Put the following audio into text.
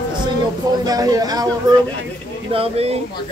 I seen your opponent out here an hour early. You know what I mean?